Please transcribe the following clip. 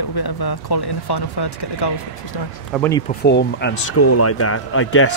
Little bit of quality in the final third to get the goals, which was nice. And when you perform and score like that, I guess